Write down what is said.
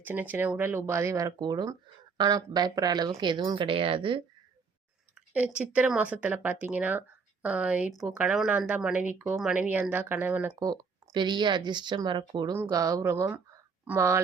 சின்ன சின்ன உடல் உபாதை வரக்கூடும். ஆனால் பயப்படுற அளவுக்கு எதுவும் கிடையாது. சித்திரை மாதத்தில் பார்த்தீங்கன்னா இப்போது கணவனாக இருந்தால் மனைவிக்கோ, மனைவியாக இருந்தால் கணவனுக்கோ பெரிய அதிர்ஷ்டம் வரக்கூடும். கௌரவம், மாலை.